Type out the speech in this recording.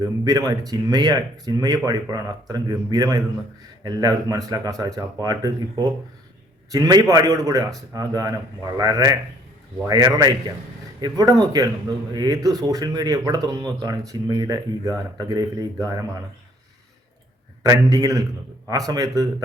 ഗംഭീരമായിട്ട് ചിന്മയെ പാടിയപ്പോഴാണ് അത്രയും ഗംഭീരമായതെന്ന് എല്ലാവർക്കും മനസ്സിലാക്കാൻ സാധിച്ചു. ആ പാട്ട് ഇപ്പോൾ ചിന്മയി പാടിയോടുകൂടെ ആ ഗാനം വളരെ വൈറലായിരിക്കുകയാണ്. എവിടെ നോക്കിയാലും നമ്മൾ ഏത് സോഷ്യൽ മീഡിയ എവിടെ തുറന്നു നോക്കുകയാണെങ്കിൽ ചിന്മയിയുടെ ഈ ഗാനം, തഗ് ലൈഫിലെ ഈ ഗാനമാണ് ട്രെൻഡിങ്ങിൽ നിൽക്കുന്നത്. ആ സമയത്ത്.